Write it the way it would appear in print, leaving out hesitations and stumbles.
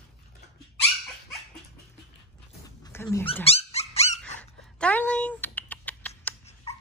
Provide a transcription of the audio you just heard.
Come here, darling. Darling.